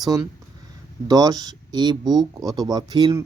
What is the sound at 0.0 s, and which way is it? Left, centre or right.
Speech, centre.